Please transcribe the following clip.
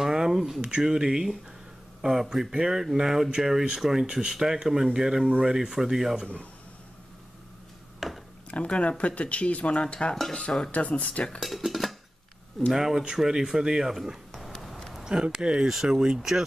Mom, Judy, prepared. Now Jerry's going to stack them and get them ready for the oven. I'm going to put the cheese one on top just so it doesn't stick. Now it's ready for the oven. Okay, so we just